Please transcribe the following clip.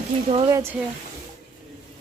ધોવે છે.